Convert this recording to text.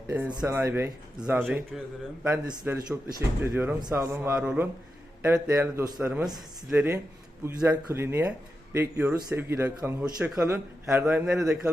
Senay Bey, Rıza Bey. Teşekkür ederim. Ben de sizlere çok teşekkür ediyorum. Sağ olun, var olun. Evet değerli dostlarımız, sizleri bu güzel kliniğe bekliyoruz. Sevgiyle kalın, hoşça kalın. Her daim nerede kalın?